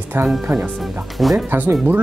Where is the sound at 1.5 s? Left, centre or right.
Right.